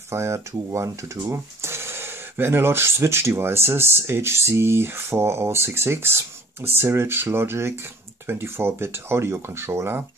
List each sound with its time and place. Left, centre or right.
0.1 s speech: right